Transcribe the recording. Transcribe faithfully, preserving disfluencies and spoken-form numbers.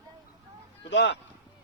Туда.